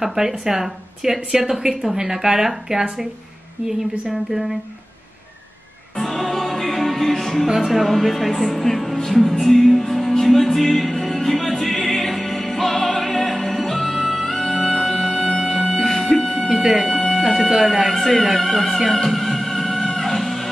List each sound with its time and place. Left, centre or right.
0.0 s a woman's voice: centre
4.1 s a woman's voice: centre
5.9 s music: centre
8.0 s speech: centre
9.3 s music: centre
16.5 s a woman's voice: centre
18.2 s music: centre